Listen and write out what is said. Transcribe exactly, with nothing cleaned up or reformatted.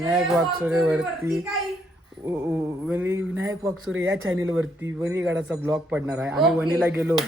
विनायक वाकचौरेवरती व- व- वणी विनायक वाकचौरे या चॅनेलवरती वणीगडाचा ब्लॉग पडणार आहे. आम्ही वणीला गेलो.